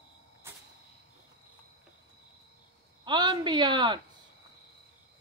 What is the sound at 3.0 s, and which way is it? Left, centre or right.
Speech, centre.